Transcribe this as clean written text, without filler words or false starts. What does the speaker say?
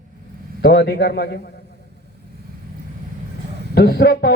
तो अधिकार माग्यो. दुसरो.